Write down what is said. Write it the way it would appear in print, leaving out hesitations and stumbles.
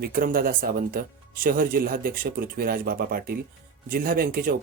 विक्रमदादा सावंत, शहर जिल्हाध्यक्ष पृथ्वीराज बाबा पाटील, जिल्हा बँकेच्या.